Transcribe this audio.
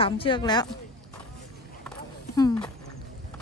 ามเชือกแล้ว